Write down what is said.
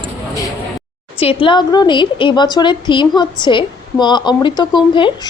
চেতলা অগ্রণীর এবছরের থিম হচ্ছে অমৃতকুম্ভের।